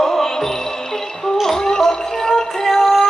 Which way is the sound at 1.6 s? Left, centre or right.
Left.